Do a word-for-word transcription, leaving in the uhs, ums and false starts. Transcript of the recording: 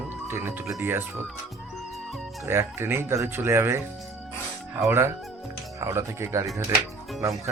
ট্রেনে তুলে দিয়ে আসবো। তো এক ট্রেনেই দাদু চলে যাবে হাওড়া, হাওড়া থেকে গাড়ি ধরে নামখানা।